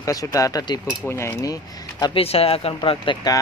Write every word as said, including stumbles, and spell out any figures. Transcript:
Sudah ada di bukunya ini, tapi saya akan praktekkan.